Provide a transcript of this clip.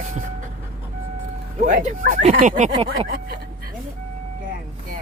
แกล้งแก